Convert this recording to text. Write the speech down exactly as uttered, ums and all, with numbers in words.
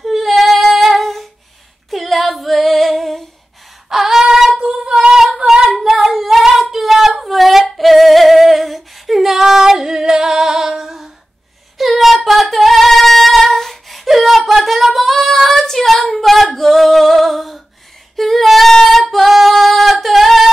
Le clavé, akubaba le clavé, nala, le pate, le pate la mochambago, le pate.